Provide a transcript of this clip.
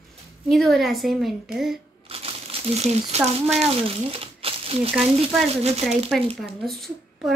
இது ஒரு assignment design செம்மையாக வரும். நீங்கள் கண்டிப்பாக இது வந்து ட்ரை பண்ணி பாருங்கள், சூப்பராக.